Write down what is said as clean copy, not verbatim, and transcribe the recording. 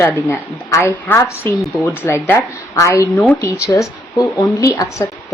I have seen boards like that. I know teachers who only accept.